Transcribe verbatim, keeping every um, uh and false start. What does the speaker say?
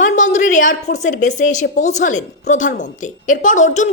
বিমানবন্দরের এয়ারফোর্সের বেসে এসে পৌঁছালেন প্রধানমন্ত্রী। এরপর অর্জুন।